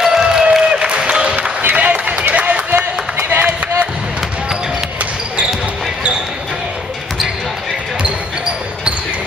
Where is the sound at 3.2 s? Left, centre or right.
Right.